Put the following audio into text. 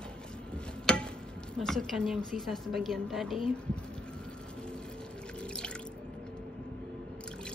Masukkan yang sisa sebagian tadi.